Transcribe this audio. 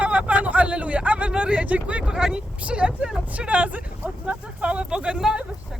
Chwała Panu, alleluja, Ave Maria. Dziękuję, kochani przyjaciele, trzy razy oznacza chwałę Boga Najwyższego.